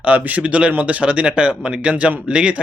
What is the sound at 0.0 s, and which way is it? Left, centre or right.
Speech, right.